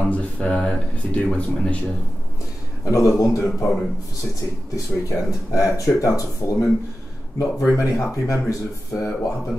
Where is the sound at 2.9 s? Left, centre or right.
Left.